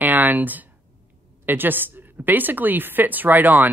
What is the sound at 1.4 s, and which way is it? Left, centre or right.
Speech, right.